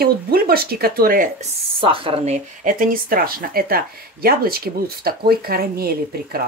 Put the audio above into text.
Вот бульбашки, которые сахарные, это не страшно. Это яблочки будут в такой карамели прекрасной.